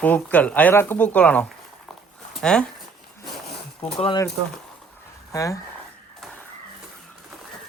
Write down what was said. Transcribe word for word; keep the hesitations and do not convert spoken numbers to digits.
പൂക്കൾ ഐറാക്ക് പൂക്കളാണോ? ഏ, പൂക്കളാണോ? എടുത്തോ. ഏ.